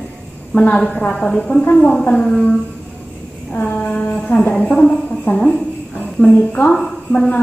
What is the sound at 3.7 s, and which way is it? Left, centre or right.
Female singing, left.